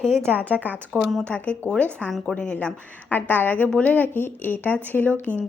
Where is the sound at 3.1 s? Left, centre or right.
Left.